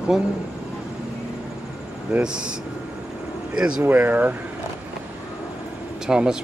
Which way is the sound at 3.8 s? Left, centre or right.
Right.